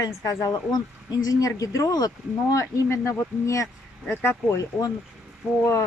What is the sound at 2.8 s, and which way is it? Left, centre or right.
Speech, left.